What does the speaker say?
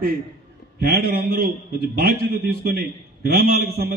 Cadre అందరూ కొంచెం బాధ్యత తీసుకొని గ్రామాలకు సంబంధించి.